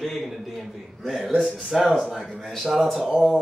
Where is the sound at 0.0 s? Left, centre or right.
Centre.